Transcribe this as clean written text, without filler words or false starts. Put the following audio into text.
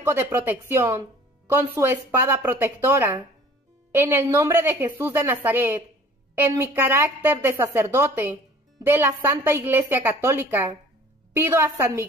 De protección con su espada protectora. En el nombre de Jesús de Nazaret, en mi carácter de sacerdote de la Santa Iglesia Católica, pido a San Miguel.